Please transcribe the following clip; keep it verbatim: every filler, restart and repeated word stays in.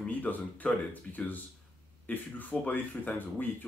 Me doesn't cut it, because if you do full body three times a week,